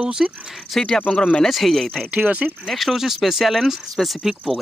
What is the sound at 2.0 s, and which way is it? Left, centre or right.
Speech, right.